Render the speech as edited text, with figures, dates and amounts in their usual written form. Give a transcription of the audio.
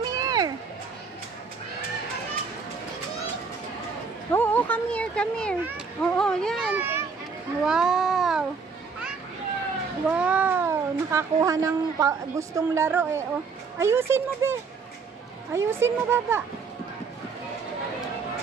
Here. Oo, come here, come here. Oo, yan. Wow. Wow, nakakuha ng gustong laro eh. Oh. Ayusin mo, be. Ayusin mo, baba.